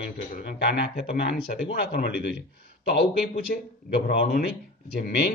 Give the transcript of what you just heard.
Factorial, કારણ કે આને આખે તમે આની સાથે ગુણાકારમાં લીધું છે. તો આવું કંઈ પૂછે, ગભરાવાનું નહીં. જે મેઇન.